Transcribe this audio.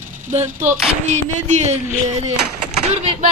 Ben tatlı ne diyelim. Dur bir ben.